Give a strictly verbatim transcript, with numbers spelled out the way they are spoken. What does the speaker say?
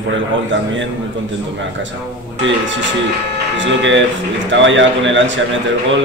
Por el gol también, muy contento me voy a casa. Sí, sí, sí, es lo que estaba ya con el ansia de meter el gol.